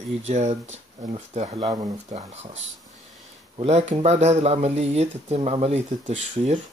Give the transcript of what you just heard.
إيجاد المفتاح العام والمفتاح الخاص. ولكن بعد هذه العملية تتم عملية التشفير.